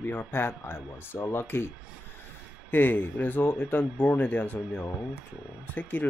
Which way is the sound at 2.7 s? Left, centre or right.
Left.